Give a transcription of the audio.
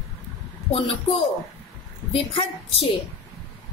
उनको विभज्य।